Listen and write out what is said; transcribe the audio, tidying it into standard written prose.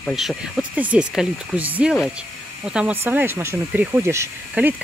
Большой. Вот это здесь калитку сделать. Вот там оставляешь машину, переходишь, калитка.